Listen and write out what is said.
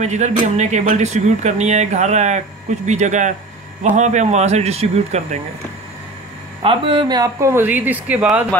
में जिधर भी हमने केबल डिस्ट्रीब्यूट करनी है, घर है, कुछ भी जगह है, वहाँ पे हम वहाँ से डिस्ट्रीब्यूट कर देंगे। अब मैं आपको मज़ीद इसके बाद।